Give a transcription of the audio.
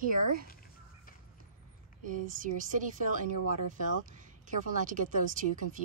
Here is your city fill and your waterfill. Careful not to get those two confused.